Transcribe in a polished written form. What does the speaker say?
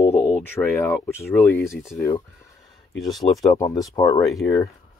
Pull the old tray out, which is really easy to do. You just lift up on this part right here.